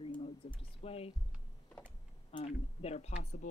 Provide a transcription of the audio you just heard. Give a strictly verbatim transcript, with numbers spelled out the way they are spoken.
Three modes of display um, that are possible.